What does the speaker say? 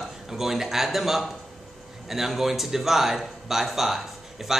I'm going to add them up, and then I'm going to divide by 5. If I